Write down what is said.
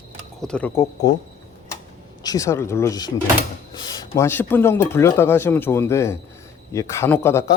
코드를 꽂고 취사를 눌러주시면 됩니다. 뭐 한 10분 정도 불렸다가 하시면 좋은데, 이게 간혹가다.